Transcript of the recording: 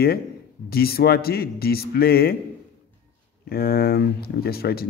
Here, this what display, let me just write it.